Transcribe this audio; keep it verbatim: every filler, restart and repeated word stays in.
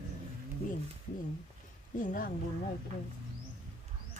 วิ่งวิ่ง วิ่งล่างบนไว้ก็ได้